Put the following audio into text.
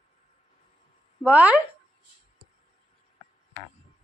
বল।